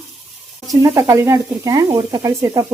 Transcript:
சின்ன தக்காளி தான் எடுத்திருக்கேன், ஒரு தக்காளி சேர்த்தா.